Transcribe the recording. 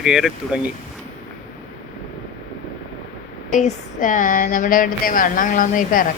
കയറി തുടങ്ങി. നമ്മുടെ ഇവിടുത്തെ വള്ളങ്ങളൊന്നും ഇപ്പം.